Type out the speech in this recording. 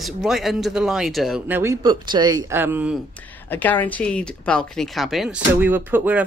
Right under the Lido. Now, we booked a guaranteed balcony cabin, so we were put wherever.